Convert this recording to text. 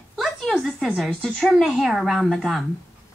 Let's use the scissors to trim the hair around the gum.